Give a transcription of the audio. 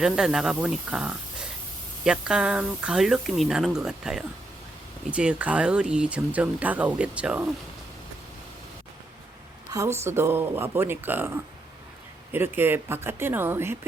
베란다 나가보니까 약간 가을 느낌이 나는 것 같아요. 이제 가을이 점점 다가오겠죠. 하우스도 와보니까 이렇게 바깥에는 햇빛.